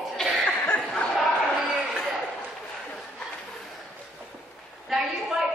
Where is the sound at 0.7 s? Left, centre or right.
Centre.